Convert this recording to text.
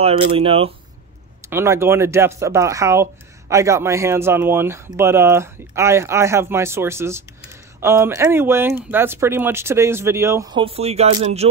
I really know. I'm not going to depth about how I got my hands on one, but I have my sources. Anyway, that's pretty much today's video. Hopefully you guys enjoyed.